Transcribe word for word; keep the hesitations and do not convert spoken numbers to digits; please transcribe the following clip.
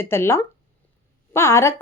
சேர்த்துடலாம். இப்போ அரை.